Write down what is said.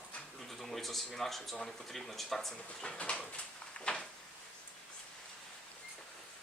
Люди думають зовсім інакше, цього не потрібно, чи так це не потрібно робити.